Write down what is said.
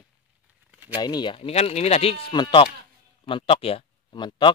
Nah ini ya, ini kan ini tadi mentok, mentok ya, mentok.